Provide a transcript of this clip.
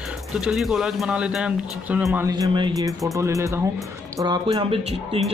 तो चलिए कोलाज बना लेते हैं। सबसे पहले मान लीजिए मैं ये फ़ोटो ले लेता हूँ और आपको यहाँ पे तीन।